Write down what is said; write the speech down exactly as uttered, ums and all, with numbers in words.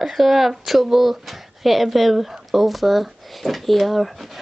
I'm gonna have trouble getting him over here.